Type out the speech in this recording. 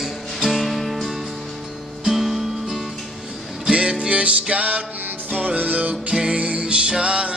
And if you're scouting for a location,